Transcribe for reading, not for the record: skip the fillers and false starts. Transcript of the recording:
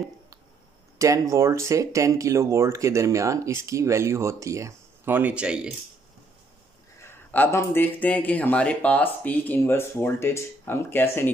10 volt से 10 kilo volt के दरमियान इसकी वैल्यू होती है, होनी चाहिए। अब हम देखते हैं कि हमारे पास peak inverse voltage हम कैसे।